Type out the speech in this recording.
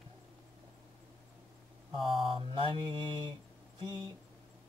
90 feet.